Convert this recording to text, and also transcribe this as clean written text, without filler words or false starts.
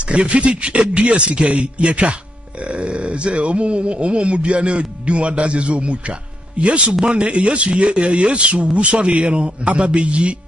Yɛfiti dua sika yi, yɛtwa. Sɛ ɔmo dua no di ho adanseɛ sɛ ɔmo twa. Yesu bɔne, Yesu wusɔreɛ no aba bɛyi.